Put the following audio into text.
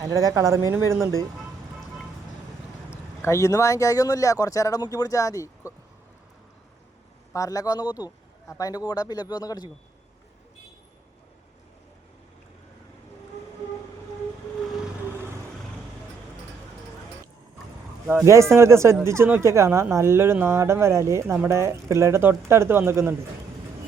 അതിന്റെ ഇടയ്ക്ക് കളർ മീനും വരുന്നുണ്ട്. കയ്യിൽ നിന്ന് വാങ്ങിക്കാതൊന്നുമില്ല, കുറച്ച് നേരം മുക്കി പിടിച്ചാൽ മതി. പരലൊക്കെ വന്ന് കൊത്തും. അപ്പം അതിന്റെ കൂടെ പിലപ്പി വന്ന് കടിച്ചു. ഗൈസ്, നിങ്ങൾക്ക് ശ്രദ്ധിച്ച് നോക്കിയാൽ കാണാം, നല്ലൊരു നാടൻ വരാല് നമ്മുടെ പിള്ളേരുടെ തൊട്ടടുത്ത് വന്ന് നിൽക്കുന്നുണ്ട്.